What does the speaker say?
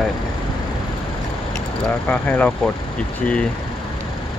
แล้วก็ให้เรากดอีกที